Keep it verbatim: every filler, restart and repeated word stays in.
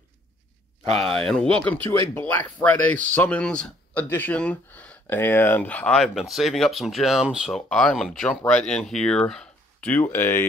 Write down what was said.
Hi, and welcome to a Black Friday Summons edition. And I've been saving up some gems, so I'm gonna jump right in here, do a